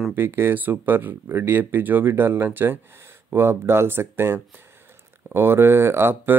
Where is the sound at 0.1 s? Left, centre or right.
Right.